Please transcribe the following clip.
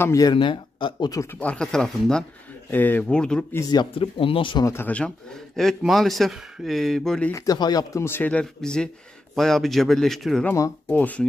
Tam yerine oturtup arka tarafından vurdurup iz yaptırıp ondan sonra takacağım. Evet, maalesef böyle ilk defa yaptığımız şeyler bizi bayağı bir cebelleştiriyor ama olsun.